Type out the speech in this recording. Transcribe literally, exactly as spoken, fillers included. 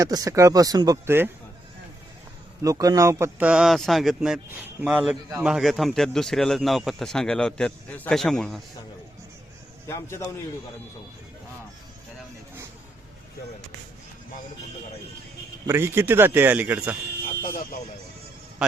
आता सकाळपासून बघतोय, लोक नाव पत्ता सांगत नाहीत, मालक महाग थांबतात, दुसऱ्यालाच नाव पत्ता सांगायला होत्यात, कशामुळं? ते आमच्या जाऊन व्हिडिओ करा, मी सांगतो. त्या मागणं पूर्ण करायचं. बरं, ही किती जाते अलीकडचा? आत्ता जात लावलाय.